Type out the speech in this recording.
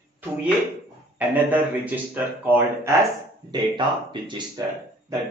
to another register called as data register. The